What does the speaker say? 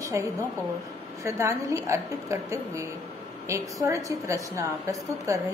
शहीदों को श्रद्धांजलि अर्पित करते हुए एक स्वरचित रचना प्रस्तुत कर रही।